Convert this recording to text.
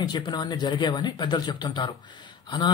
చెప్పినవన్నీ జరిగేవని పెద్దలు చెప్తుంటారు.